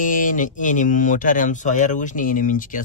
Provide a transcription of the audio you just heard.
اینی موتر همسایه رو وشنی، اینه مینجی که.